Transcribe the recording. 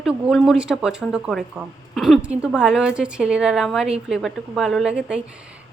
একটু গোলমরিচটা পছন্দ করে কম, কিন্তু ভালো হয়েছে। ছেলের আর আমার এই ফ্লেভারটা খুব ভালো লাগে, তাই।